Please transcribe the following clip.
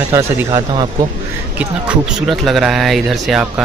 मैं थोड़ा सा दिखाता हूँ आपको कितना खूबसूरत लग रहा है इधर से आपका।